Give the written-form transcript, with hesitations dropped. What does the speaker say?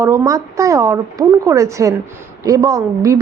পরমাত্মায় অর্পণ করেছেন এবং।